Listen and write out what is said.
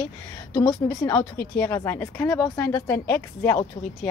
Du musst ein bisschen autoritärer sein. Es kann aber auch sein, dass dein Ex sehr autoritär